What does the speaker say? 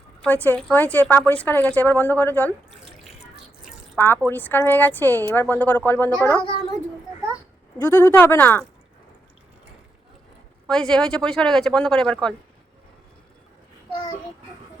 হয়েছে হয়েছে, পা পরিষ্কার হয়ে গেছে, এবার বন্ধ করো জল। পা পরিষ্কার হয়ে গেছে, এবার বন্ধ করো, কল বন্ধ করো। জুতো ধুতে হবে না। হয়েছে হয়েছে, পরিষ্কার হয়ে গেছে, বন্ধ করো এবার কল।